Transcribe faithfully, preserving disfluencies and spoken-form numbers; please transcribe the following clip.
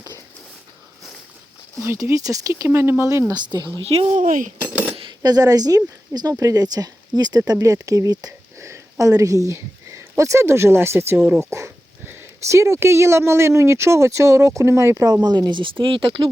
Ой, дивіться, скільки в мене малин настигло. Йой! Я зараз з'їм і знов прийдеться їсти таблетки від алергії. Оце дожилася цього року. Всі роки їла малину, нічого, цього року не маю права малини з'їсти. Я її так люблю.